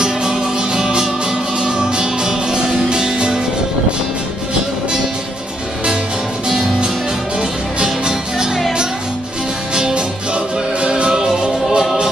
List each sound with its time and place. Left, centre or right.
0.0 s music: right
6.5 s music: right
9.8 s music: right